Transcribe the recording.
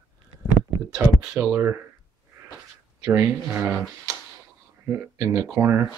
The tub filler drain in the corner.